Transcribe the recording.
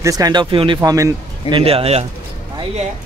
This kind of uniform in India? Yeah.